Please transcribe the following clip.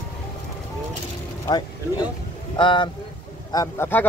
All right. A pack.